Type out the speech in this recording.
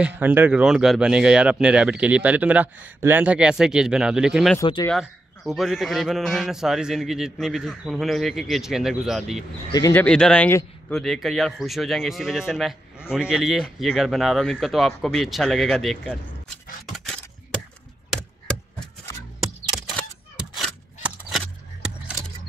Underground घर बनेगा यार अपने रैबिट के लिए। पहले तो मेरा प्लान था कि ऐसा ही केज बना दूँ, लेकिन मैंने सोचा यार ऊपर भी तकरीबन उन्होंने सारी ज़िंदगी जितनी भी थी उन्होंने एक ही केज के अंदर गुजार दी है, लेकिन जब इधर आएंगे तो देख कर यार खुश हो जाएंगे। इसी वजह से मैं उनके लिए ये घर बना रहा हूँ। उम्मीद का तो आपको भी अच्छा लगेगा देख कर।